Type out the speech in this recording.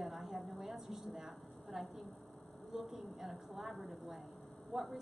I have no answers to that, but I think looking in a collaborative way, what